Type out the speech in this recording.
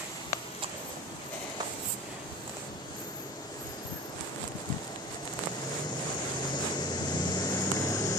(no speech)